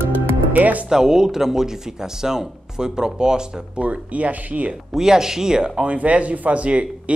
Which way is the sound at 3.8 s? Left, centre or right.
Right.